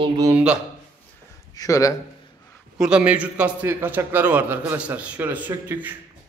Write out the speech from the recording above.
Olduğunda şöyle burada mevcut gaz kaçakları vardı arkadaşlar. Şöyle söktük.